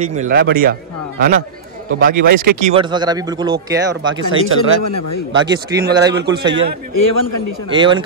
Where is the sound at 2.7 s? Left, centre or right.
Centre.